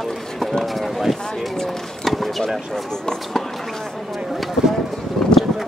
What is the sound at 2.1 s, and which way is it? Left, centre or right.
Speech, centre.